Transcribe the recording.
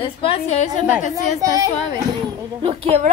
Despacio, eso es lo que sí está suave. Lo quebró.